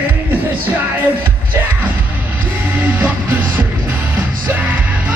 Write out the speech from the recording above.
The sky, yeah, conversation.